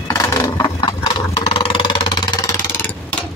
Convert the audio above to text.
(no speech)